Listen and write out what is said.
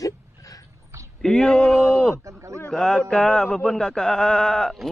Iyo, kakak, babon kakak.